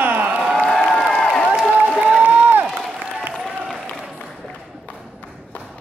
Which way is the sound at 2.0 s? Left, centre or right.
Right.